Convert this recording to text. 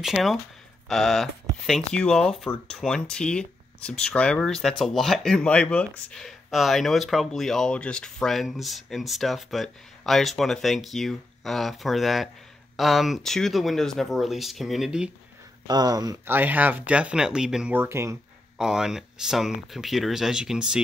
Channel. Thank you all for 20 subscribers. That's a lot in my books. I know it's probably all just friends and stuff, but I just want to thank you for that. To the Windows Never Released community, I have definitely been working on some computers, as you can see.